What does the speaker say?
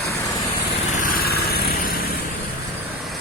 (no speech)